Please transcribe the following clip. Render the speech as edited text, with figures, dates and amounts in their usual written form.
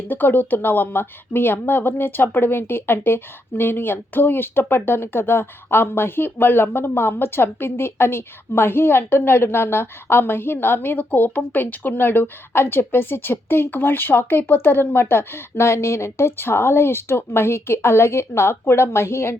ఎందుకు అడుగుతున్నావమ్మా? మీ అమ్మ ఎవరిని చంపడం ఏంటి అంటే, నేను ఎంతో ఇష్టపడ్డాను కదా, ఆ మహి వాళ్ళ అమ్మను మా అమ్మ చంపింది అని మహి అంటున్నాడు నాన్న. ఆ మహి నా మీద కోపం పెంచుకున్నాడు అని చెప్పేసి చెప్తే ఇంక వాళ్ళు షాక్ అయిపోతారనమాట. నేనంటే చాలా ఇష్టం మహికి, అలాగే నాకు కూడా మహి అంటే.